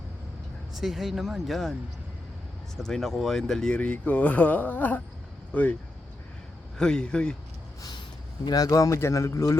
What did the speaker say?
Say hi naman dyan. Sabay nakuha yung daliri ko. Uy. Uy, uy. Ang ginagawa mo dyan, nagluluto.